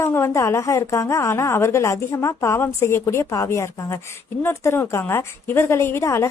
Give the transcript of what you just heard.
அவங்க வந்து அழகா இருக்காங்க, ஆனா அவர்கள் அதிகமா பாவம் செய்யக்கூடிய பாவியா இருக்காங்க. இன்னொருத்தரும் இருக்காங்க, இவர்களை விட அழகா.